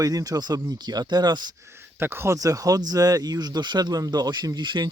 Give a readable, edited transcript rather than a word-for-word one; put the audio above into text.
Pojedyncze osobniki. A teraz tak chodzę, chodzę i już doszedłem do 80.